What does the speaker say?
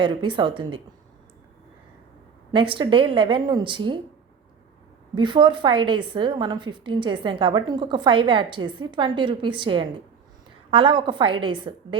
Rupees అవుతుంది. Next day 11 నుంచి before 5 days మనం 15 చేసాం కాబట్టి ఇంకొక 5 యాడ్ చేసి 20 రూపీస్ చేయండి. అలా ఒక 5 డేస్. డే.